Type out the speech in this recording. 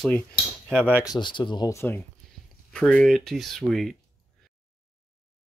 Have access to the whole thing. Pretty sweet.